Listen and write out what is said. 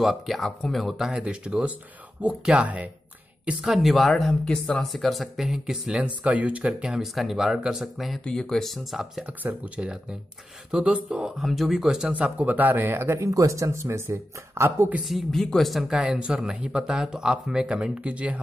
आपके आंखों में होता है दृष्टिदोष, वो क्या है, इसका निवारण हम किस तरह से कर सकते हैं, किस लेंस का यूज करके हम इसका निवारण कर सकते हैं। तो ये क्वेश्चंस आपसे अक्सर पूछे जाते हैं। तो दोस्तों, हम जो भी क्वेश्चंस आपको बता रहे हैं, अगर इन क्वेश्चंस में से आपको किसी भी क्वेश्चन का आंसर नहीं पता है तो आप हमें कमेंट कीजिए।